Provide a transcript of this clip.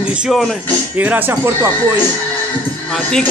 Bendiciones y gracias por tu apoyo. A ti.